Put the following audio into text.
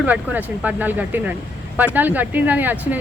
పట్టుకొని వచ్చిండు, 14 కట్టిండ్రని, 14 కట్టిండ్రని వచ్చిన.